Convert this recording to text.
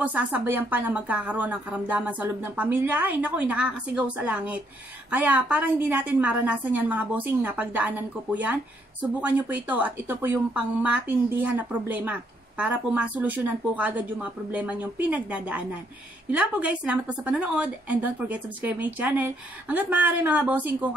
Sasabayan pa na magkakaroon ng karamdaman sa loob ng pamilya, ay naku, nakakasigaw sa langit. Kaya para hindi natin maranasan yan mga bossing, na pagdaanan ko po yan, subukan nyo po ito at ito po yung pangmatindihan na problema para po masolusyonan po kaagad yung mga problema nyong pinagdadaanan. Yun lang po guys, salamat po sa panonood and don't forget to subscribe my channel. Hanggat maaari mga bossing, kung